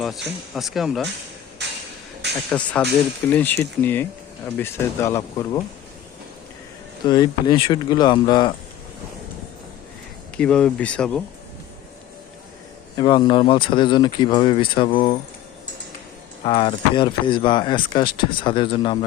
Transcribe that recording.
আছেন। আজকে আমরা একটা ছাদের প্লেন শিট নিয়ে বিস্তারিত আলাপ করব। তো এই প্লেন শিটগুলো আমরা কিভাবে বিছাবো এবং নর্মাল ছাদের জন্য কিভাবে বিছাবো আর ফেয়ার ফেস বা অ্যাসকাস্ট ছাদের জন্য আমরা